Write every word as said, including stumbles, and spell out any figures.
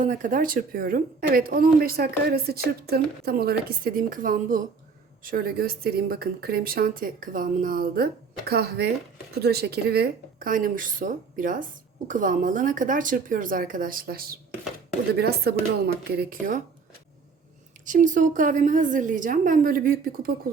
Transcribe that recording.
Alana kadar çırpıyorum. Evet, on on beş dakika arası çırptım. Tam olarak istediğim kıvam bu. Şöyle göstereyim, bakın krem şanti kıvamını aldı. Kahve, pudra şekeri ve kaynamış su biraz. Bu kıvamı alana kadar çırpıyoruz arkadaşlar. Burada biraz sabırlı olmak gerekiyor. Şimdi soğuk kahvemi hazırlayacağım. Ben böyle büyük bir kupa